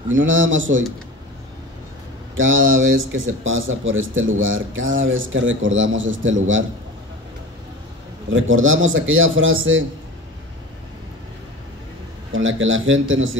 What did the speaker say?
Y no nada más hoy. Cada vez que se pasa por este lugar, cada vez que recordamos este lugar, recordamos aquella frase con la que la gente nos